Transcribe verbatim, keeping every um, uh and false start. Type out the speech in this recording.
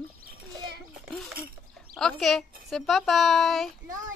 Yeah. Okay, say bye-bye. No.